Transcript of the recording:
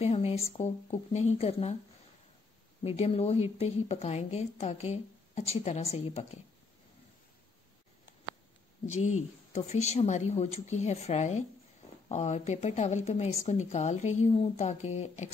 पे हमें इसको कुक नहीं करना, medium low heat पे ही पकाएंगे ताकि अच्छी तरह से ये पके। जी तो फ़िश हमारी हो चुकी है फ्राई और पेपर टॉवल पे मैं इसको निकाल रही हूँ ताकि।